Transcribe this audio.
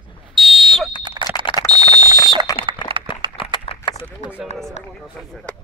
Passate voi, passate voi.